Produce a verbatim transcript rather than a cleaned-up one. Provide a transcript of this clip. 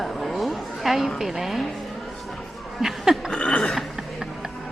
How are you feeling?